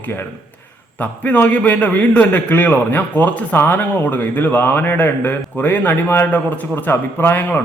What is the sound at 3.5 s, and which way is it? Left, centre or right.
A man's voice, left.